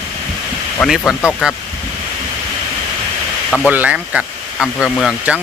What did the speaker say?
วันนี้ฝนตกครับ ตำบลแหลมกัดอำเภอเมืองจัง